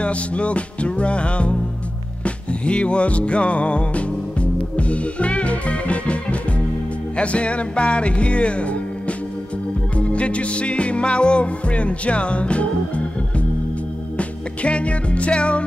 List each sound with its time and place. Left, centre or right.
0.0 s music: left
7.2 s music: left
9.9 s music: left
14.1 s music: left